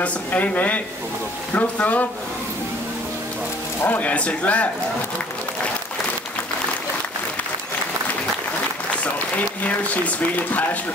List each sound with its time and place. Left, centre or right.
0.0 s speech: left
3.8 s speech: left
9.6 s speech: left